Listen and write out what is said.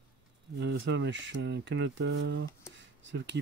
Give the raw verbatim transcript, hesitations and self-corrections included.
Euh, Salamèche, Canotar, Safi.